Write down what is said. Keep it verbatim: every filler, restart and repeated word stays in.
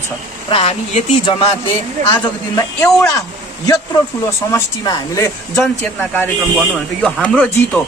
छ। र हामी यति जमातले आजको दिनमा एउटा यत्रो ठुलो समष्टिमा हामीले जनचेतना कार्यक्रम गर्नु भनेको यो हाम्रो जित हो।